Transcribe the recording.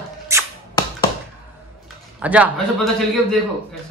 आजा। अच्छा पता चल गया, देखो।